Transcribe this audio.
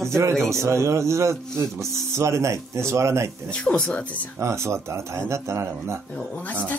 譲られても座れないってね、座らないってね。キコもそうだったじゃん。ああ、そうだったな。大変だったな、でもな。同じ。